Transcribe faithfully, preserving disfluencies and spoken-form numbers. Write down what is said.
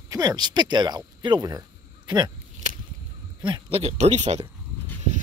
Come here, spit that out. Get over here. Come here. Come here. Look at Birdie Feather.